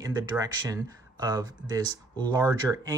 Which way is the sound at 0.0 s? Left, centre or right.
Centre.